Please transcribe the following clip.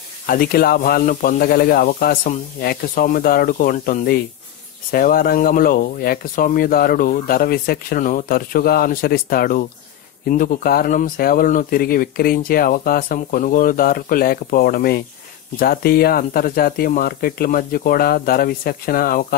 అధిక లాభాలను పొందగలిగే అవకాశం ఏకస్వామ్యదారుడికి ఉంటుంది. సేవారంగంలో ఏకస్వామ్యదారుడు ధర విచక్షణను తరచుగా అనుసరిస్తాడు. ఇందుకు కారణం సేవలను తిరిగి విక్రయించే అవకాశం కొనుగోలుదారులకు లేకపోవడమే. జాతీయ, అంతర్జాతీయ మార్కెట్ల మధ్య కూడా ధర విచక్షణ అవకాశం.